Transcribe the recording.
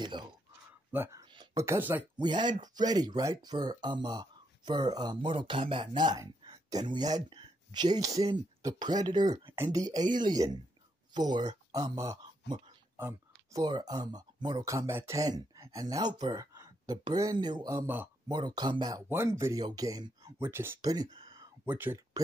Though. Because like we had Freddy, right, for Mortal Kombat 9. Then we had Jason, the Predator, and the Alien for Mortal Kombat 10. And now for the brand new Mortal Kombat 1 video game, which is pretty